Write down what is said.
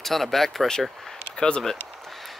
Ton of back pressure because of it.